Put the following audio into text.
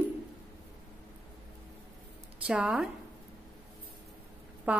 4,